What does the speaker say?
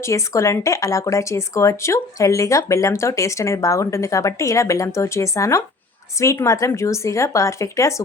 చేసుకోవాలంటే అలా కూడా చేసుకోవచ్చు. హెల్దీగా బెల్లంతో టేస్ట్ అనేది బాగుంటుంది కాబట్టి ఇలా బెల్లంతో చేశాను. స్వీట్ మాత్రం జ్యూసీగా పర్ఫెక్ట్గా.